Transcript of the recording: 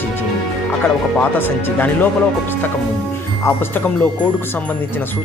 అక్కడ ఒక పాత సంచి, దాని లోపల ఒక పుస్తకం ఉంది. ఆ పుస్తకంలో కోడ్కు సంబంధించిన.